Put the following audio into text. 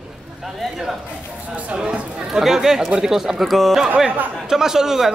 Oke. Aku berarti close up ke. Cok, weh, cok masuk dulu kan.